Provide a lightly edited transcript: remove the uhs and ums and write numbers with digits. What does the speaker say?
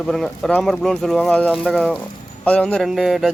பாருங்க, ராமர் ப்ளூன்னு சொல்லுவாங்க. அது அதில் வந்து 2.